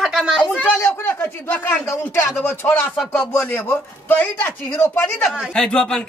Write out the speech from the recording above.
धक्का मारै छै। उल्टा ले ओकरे कहै छी दोकान के उल्टा देबो, छोड़ा सबके बोलेबो तोही टा छी हीरो पानी देखबै। हे जो अपन।